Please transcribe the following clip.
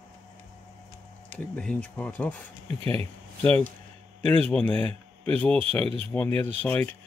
Take the hinge part off. Okay, so there is one there, but there's one the other side.